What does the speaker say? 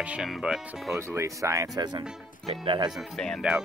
But supposedly science hasn't fanned out.